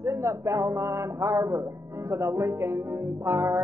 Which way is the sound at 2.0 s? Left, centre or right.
Right.